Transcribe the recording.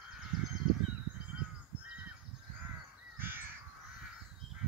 (no speech)